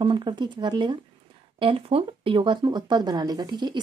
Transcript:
करके क्या कर लेगा, L4 योगात्मक उत्पाद बना लेगा, ठीक है।